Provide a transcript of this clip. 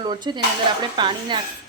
લોટ છે તેની અંદર આપણે પાણી નાખ.